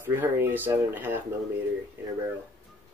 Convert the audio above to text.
387.5 millimeter inner barrel.